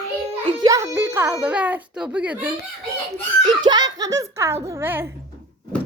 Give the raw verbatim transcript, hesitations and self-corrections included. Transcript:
İki hakkı kaldı, ver. Topu getir. İki hakkınız kaldı, ver.